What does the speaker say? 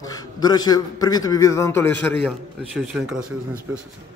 До речі, привіт тобі від Анатолія Шарія, що якраз я з ним списався.